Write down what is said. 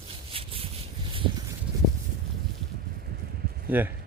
예.